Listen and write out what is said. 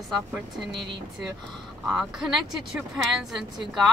This opportunity to connect to true parents and to God.